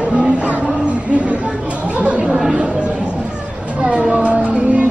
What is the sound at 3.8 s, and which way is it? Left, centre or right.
Cat, right.